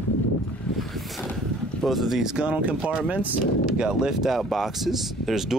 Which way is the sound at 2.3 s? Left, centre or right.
Right.